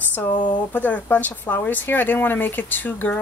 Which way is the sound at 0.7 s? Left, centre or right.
Left.